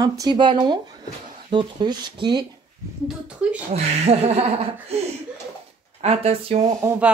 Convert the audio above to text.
Un petit ballon d'autruche qui... D'autruche. Attention, on va.